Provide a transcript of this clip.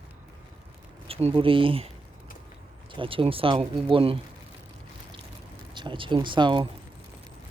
ชลบุรี ฉะเชิงเทราอุบล ฉะเชิงเทรา